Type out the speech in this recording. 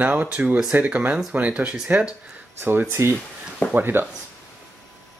Now to say the commands when I touch his head. So let's see what he does.